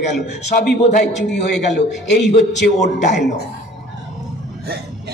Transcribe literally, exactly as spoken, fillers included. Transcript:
গেল, সবই বোধহয় চুরি হয়ে গেল। এই হচ্ছে ওর ডায়লগ।